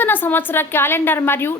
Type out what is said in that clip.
నూతన సంవత్సర క్యాలెండర్ మరియు